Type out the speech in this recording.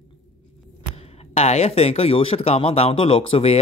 I think you should come on down to Luxuvia.